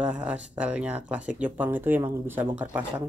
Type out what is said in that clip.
Stylenya klasik Jepang itu emang bisa bongkar pasang.